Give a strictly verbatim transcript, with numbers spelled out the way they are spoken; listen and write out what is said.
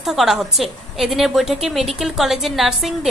করা হচ্ছে। এদিনের বৈঠকে মেডিকেল কলেজের নার্সিংদের।